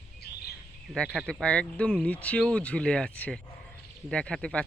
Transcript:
দেখাতে পাই, একদম নিচেও ঝুলে আছে, দেখাতে পাচ্ছি।